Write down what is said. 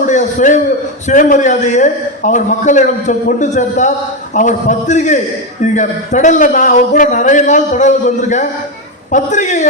சுயமரியாதையை அவர் மக்களிடம் கொண்டு சேர்த்தார். அவர் பத்திரிகை இங்கே திடலில் நான் அவர் கூட நிறைய நாள் திடலுக்கு வந்திருக்கேன். பத்திரிகை.